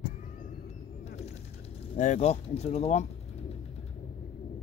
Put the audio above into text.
There you go, into another one.